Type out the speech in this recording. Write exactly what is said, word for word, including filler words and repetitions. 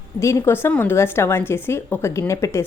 దీనికోసం ముందుగా stove on చేసి ఒక గిన్నె పెట్టేసి.